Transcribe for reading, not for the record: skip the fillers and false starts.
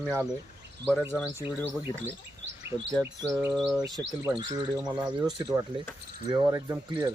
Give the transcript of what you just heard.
मी आलो आहे, बऱ्याच जणांचे व्हिडिओ बघितले, तर त्यात शकीलभाईंचे व्हिडिओ मला व्यवस्थित वाटले. व्यवहार एकदम क्लिअर.